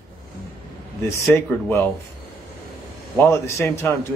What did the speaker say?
the sacred wealth, while at the same time doing